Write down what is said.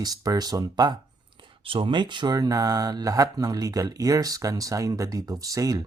Person pa. So make sure na lahat ng legal heirs can sign the deed of sale.